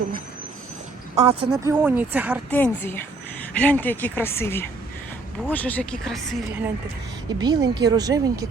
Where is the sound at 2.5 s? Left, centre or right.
Centre.